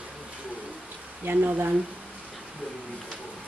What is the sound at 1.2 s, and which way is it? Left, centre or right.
Speech, right.